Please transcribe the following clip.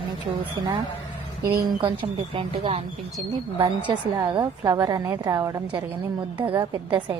చూసిన ఇది ఇంకొంచెం డిఫరెంట్గా అనిపించింది. బంచెస్ లాగా ఫ్లవర్ అనేది రావడం జరిగింది, ముద్దగా పెద్ద సైజ్.